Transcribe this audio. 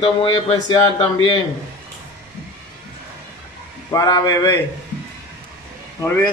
Muy especial también para bebé. No olvides.